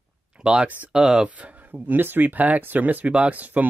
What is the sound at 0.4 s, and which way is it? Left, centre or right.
Speech, centre.